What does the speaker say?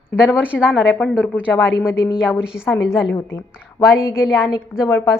दरवर्षी जाणाऱ्या पंढरपूरच्या वारीमध्ये मी यावर्षी सामील झाले होते. वारी गेले अनेक जवळपास.